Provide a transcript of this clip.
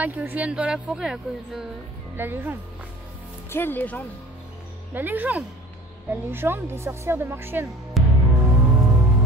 Que je vienne dans la forêt à cause de la légende. Quelle légende? La légende! La légende des sorcières de Marchiennes.